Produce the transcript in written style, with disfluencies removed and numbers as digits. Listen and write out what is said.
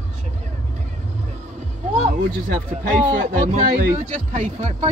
What? We'll just have to pay for it then, won't we? We'll just pay for it.